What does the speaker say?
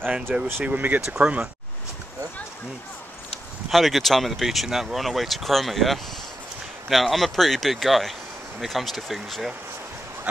And we'll see when we get to Cromer. Had a good time at the beach and that. We're on our way to Cromer, yeah? Now, I'm a pretty big guy when it comes to things, yeah?